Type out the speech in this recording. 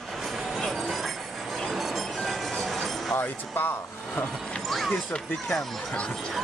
Ah, it's bar. It's a big camp.